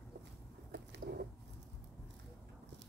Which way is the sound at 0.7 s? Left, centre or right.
Right.